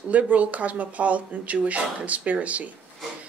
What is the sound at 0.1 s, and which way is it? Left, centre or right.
Speech, right.